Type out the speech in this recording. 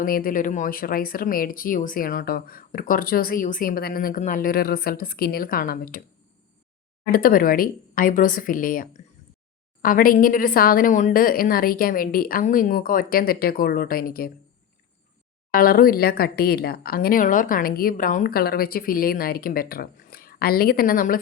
ഏതെങ്കിലും മോയ്സ്ചറൈസർ മേടിച്ച് യൂസ് ചെയ്യണം കേട്ടോ. ഒരു കുറച്ച് ദിവസം യൂസ് ചെയ്യുമ്പോൾ തന്നെ നിങ്ങൾക്ക് നല്ലൊരു റിസൾട്ട് സ്കിന്നിൽ കാണാൻ പറ്റും. അടുത്ത പരിപാടി ഐബ്രോസ് ഫില്ല് ചെയ്യാം. അവിടെ ഇങ്ങനൊരു സാധനമുണ്ട് എന്നറിയിക്കാൻ വേണ്ടി അങ്ങും ഇങ്ങുമൊക്കെ ഒറ്റയും തെറ്റൊക്കെ ഉള്ളൂ കേട്ടോ എനിക്ക്. കളറും ഇല്ല, കട്ടിയില്ല. അങ്ങനെയുള്ളവർക്കാണെങ്കിൽ ബ്രൗൺ കളർ വെച്ച് ഫില്ല് ചെയ്യുന്നതായിരിക്കും ബെറ്റർ. അല്ലെങ്കിൽ തന്നെ നമ്മൾ